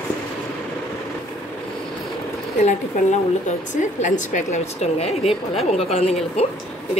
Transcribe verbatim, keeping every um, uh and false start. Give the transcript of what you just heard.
எல்லா டிஃபன்லாம் உள்ளுக்க வச்சு லஞ்ச் பேக்கில் வச்சுட்டோங்க. இதே போல் உங்கள் குழந்தைங்களுக்கும் இதே.